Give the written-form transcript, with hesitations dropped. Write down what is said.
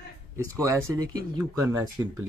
इसको ऐसे लेके यू करना है सिंपली।